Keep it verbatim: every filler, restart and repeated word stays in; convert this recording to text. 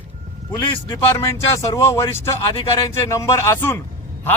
Police डिपार्टमेंटच्या सर्व वरिष्ठ अधिकाऱ्यांचे नंबर असून हा.